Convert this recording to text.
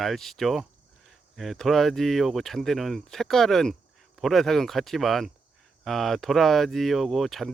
아시죠? 예, 도라지하고 잔대는 색깔은 보라색은 같지만 도라지하고 잔대.